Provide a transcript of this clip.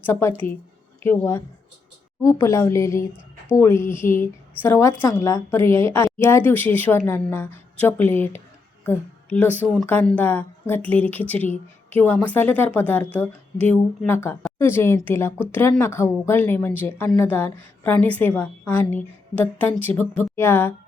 चपाती किंवा तूप लावलेली पोळी ही सर्वात चांगला पर्याय आहे. या दिवशी श्वानांना चॉकलेट, लसूण, कांदा घातलेली खिचडी किंवा मसालेदार पदार्थ देऊ नका. दत्त जयंतीला कुत्र्यांना खाऊ घालणे म्हणजे अन्नदान, प्राणीसेवा आणि दत्तांची भक्ती. या.